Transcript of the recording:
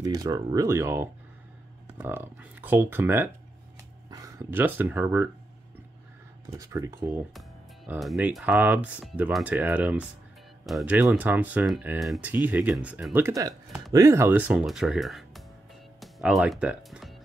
These are really all Cole Kmet, Justin Herbert, looks pretty cool. Nate Hobbs, Davante Adams, Jalen Thompson, and T. Higgins. And look at that. Look at how this one looks right here. I like that.